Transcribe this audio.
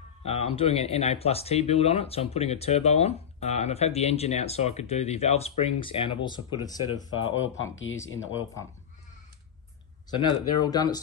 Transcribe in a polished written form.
I'm doing an NA plus T build on it, so I'm putting a turbo on, and I've had the engine out so I could do the valve springs, and I've also put a set of oil pump gears in the oil pump. So now that they're all done, it's